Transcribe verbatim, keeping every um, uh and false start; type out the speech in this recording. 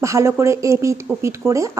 ভালো করে এপিট ওপিট করে।